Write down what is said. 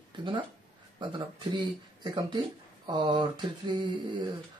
3 दूना मतलब 3 एकम 3 और 3 3।